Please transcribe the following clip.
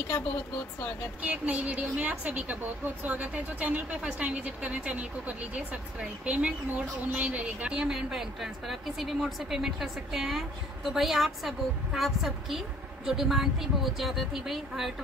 का बहुत बहुत स्वागत की एक नई वीडियो में आप सभी का बहुत बहुत स्वागत है। जो चैनल पे first time visit करें, चैनल को कर लीजिए subscribe. Payment mode online रहेगा, Paytm and bank transfer, आप किसी भी मोड से पेमेंट कर सकते हैं। तो भाई आप सबकी जो डिमांड थी बहुत ज़्यादा थी भाई, हार्ट।